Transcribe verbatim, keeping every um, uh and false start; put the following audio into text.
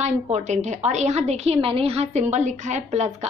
Important है। और यहाँ देखिए मैंने यहाँ सिंबल लिखा है प्लस का।